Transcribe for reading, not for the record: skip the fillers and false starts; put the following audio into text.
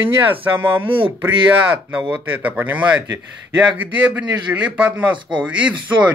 Меня самому приятно вот это, понимаете? Я где бы ни жили под Москвой, и в Сочи.